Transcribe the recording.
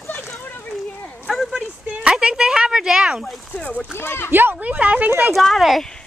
Everybody stand. I think they have her down. Too, which is Yo, Lisa, I think they got her.